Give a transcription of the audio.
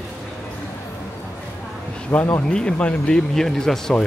Ich war noch nie in meinem Leben hier in dieser Soi.